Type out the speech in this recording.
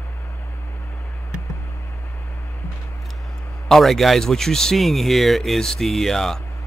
Alright guys, what you're seeing here is the